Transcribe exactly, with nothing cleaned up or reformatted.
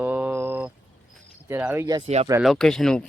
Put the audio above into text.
તો અત્યારે આવી ગયા છીએ આપણે લોકેશન.